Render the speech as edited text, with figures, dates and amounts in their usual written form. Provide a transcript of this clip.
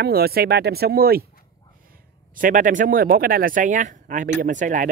Ngựa xoay 360. Xoay 360, bố cái đây là xoay nhá. Rồi, bây giờ mình xoay lại.